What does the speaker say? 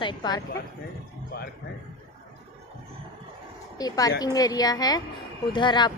Side park है, ये parking area है। उधर आप।